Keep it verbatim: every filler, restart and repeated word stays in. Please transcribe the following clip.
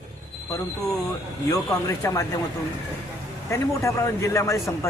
परंतु युवक काँग्रेसच्या माध्यमातून त्यांनी मोठ्या प्रमाणात जिल्ह्यामध्ये संपर्क.